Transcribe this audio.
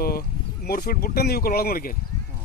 3 feet ಬಿಟ್ಟು ನೀವು ಒಳಗೆ ಮಡಿಕೇರಿ.